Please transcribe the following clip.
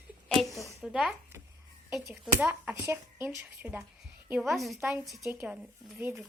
Этих туда, этих туда, а всіх інших сюди. І у вас останеться тільки дві.